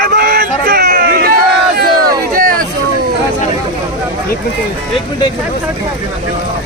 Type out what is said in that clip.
एक मिनिट, एक मिनिट, एक मिनिट.